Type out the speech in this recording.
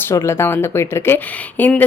ஸ்டோரில் தான் வந்து போயிட்டுருக்கு. இந்த.